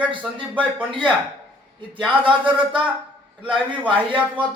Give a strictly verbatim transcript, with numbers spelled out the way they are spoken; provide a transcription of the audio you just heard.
સંદીપભાઈ પંડ્યા એ ત્યાં જ હાજર હતા. એટલે આવી વાહિયાત વાત.